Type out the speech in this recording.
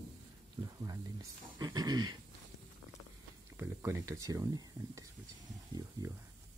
ल हालिदिनुहोस्। पहिला कनेक्टर छिराउने अनि त्यसपछि यो।